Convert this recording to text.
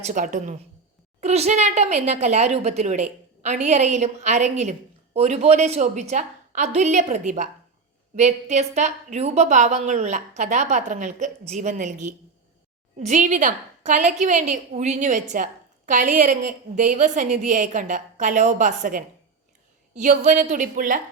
കാട്ടുന്നു. കൃഷ്ണനാട്ടം എന്ന കലാരൂപത്തിലൂടെ അണിയറയിലും അരങ്ങിലും ഒരുപോലെ ശോഭിച്ച അതുല്യ പ്രതിഭ. വ്യത്യസ്ത രൂപഭാവങ്ങളുള്ള കഥാപാത്രങ്ങൾക്ക് ജീവൻ നൽകി. ജീവിതം കലയ്ക്ക് വേണ്ടി ഉഴിഞ്ഞുവെച്ച, കളിയരങ്ങ് ദൈവസന്നിധിയായി കണ്ട കലോപാസകൻ. യൗവനത്തുടിപ്പുള്ള.